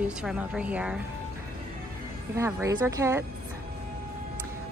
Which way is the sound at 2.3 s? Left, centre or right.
Centre.